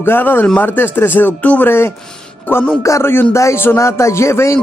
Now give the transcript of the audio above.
Madrugada del martes 13 de octubre, cuando un carro Hyundai Sonata Y20